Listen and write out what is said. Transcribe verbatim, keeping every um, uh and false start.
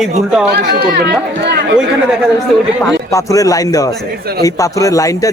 এই ভুলটা অবশ্যই করবেন না। ওইখানে দেখা যাচ্ছে ওই যে পাথরের লাইন দেওয়া আছে, এই পাথরের লাইনটা।